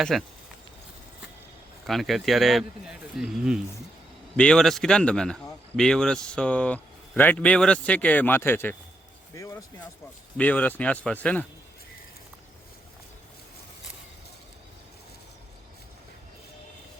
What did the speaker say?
છે, કારણ કે અત્યારે 2 વર્ષ કીધા ને તમે એને? 2 વર્ષ, રાઈટ? 2 વર્ષ છે કે માથે છે? 2 વર્ષની આસપાસ. 2 વર્ષની આસપાસ છે ને?